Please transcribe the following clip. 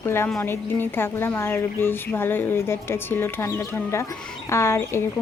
অনেক দিনই থাকলাম, আর বেশ ভালো ওয়েদারটা ছিল, ঠান্ডা ঠান্ডা। আর এরকম।